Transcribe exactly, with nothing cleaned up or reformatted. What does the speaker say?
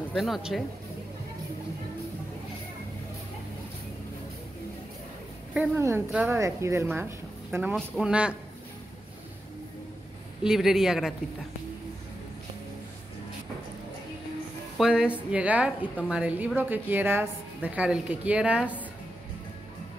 De noche. Pero en la entrada de aquí del mar tenemos una librería gratuita. Puedes llegar y tomar el libro que quieras, dejar el que quieras.